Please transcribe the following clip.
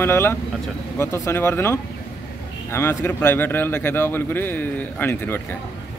ଲାଗଲା। ଗତ ଶନିବାର ଦିନ ଆମେ ଆସିକରି ପ୍ରାଇଭେଟରେ ଦେଖେଇଦେବା ବୋଲିକରି ଆଣିଥିଲୁ ଏଠିକେ।